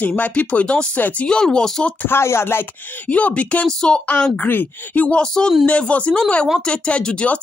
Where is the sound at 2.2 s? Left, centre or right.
Left.